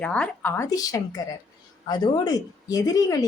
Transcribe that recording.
ஆதிசங்கரர். அதோடு எதிரிகளின்.